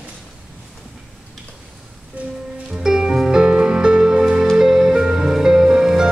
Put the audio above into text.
(no speech)